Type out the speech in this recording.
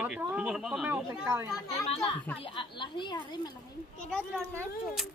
Come pescado en la Hermana, y las hijas, arrímelas ahí. Quiero otro nacho.